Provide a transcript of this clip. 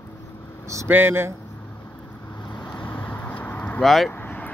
Spinning, right?